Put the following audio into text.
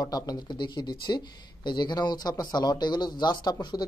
আপনাদেরকে দেখিয়ে দিচ্ছি। এই যেখানে হচ্ছে আপনার সালোয়ারটা, এগুলো জাস্ট আপনার শুধু।